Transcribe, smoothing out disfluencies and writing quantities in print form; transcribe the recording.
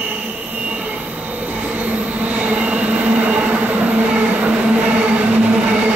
(no speech)